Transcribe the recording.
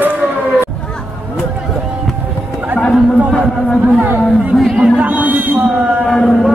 Tadi mencoba.